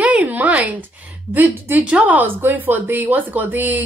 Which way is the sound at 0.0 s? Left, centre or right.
Right.